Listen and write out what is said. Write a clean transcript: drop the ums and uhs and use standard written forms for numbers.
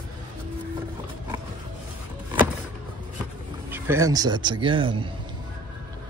Japan sets again.